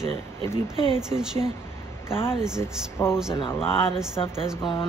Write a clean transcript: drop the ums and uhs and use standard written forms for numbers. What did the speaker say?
If you pay attention, God is exposing a lot of stuff that's going